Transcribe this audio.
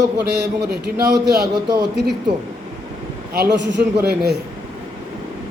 করে এবং রেটিনা হতে আগত অতিরিক্ত আলো শোষণ করে নেয়।